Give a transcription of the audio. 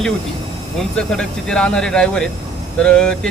होती. उंच खडकचे जे राहणारे ड्रायव्हर आहेत, तर ते.